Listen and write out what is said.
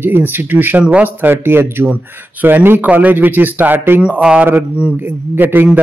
institution was 30th June. So any college which is starting or getting the